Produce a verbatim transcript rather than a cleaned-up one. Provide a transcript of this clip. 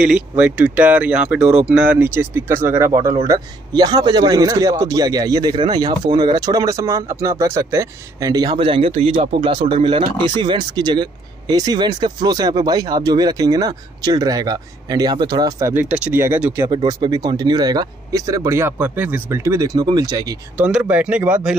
वही ट्विटर, यहाँ पे डोर ओपनर, नीचे स्पीकर्स वगैरह, बॉटल होल्डर। यहाँ पे जब आएंगे उसके लिए आपको दिया गया है, ये देख रहे हैं ना, यहाँ फोन वगैरह छोटा मोटा सामान अपना आप रख सकते हैं। एंड यहाँ पे जाएंगे तो ये जो आपको ग्लास होल्डर मिला ना, एसी वेंट्स की जगह, एसी वेंट्स के फ्लो से यहाँ पे भाई आप जो भी रखेंगे ना चिल्ड रहेगा। एंड यहाँ पे थोड़ा फैब्रिक टच दिया गया जो कि यहाँ पे डोर्स पे भी कंटिन्यू रहेगा। इस तरह बढ़िया आपको यहाँ पे विजिबिलिटी भी देखने को मिल जाएगी। तो अंदर बैठने के बाद भाई।